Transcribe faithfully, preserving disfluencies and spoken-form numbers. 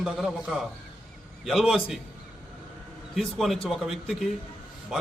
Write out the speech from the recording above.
దగ్గర ఒక ఎల్ఓసి తీసుకొని వచ్చి ఒక వ్యక్తికి.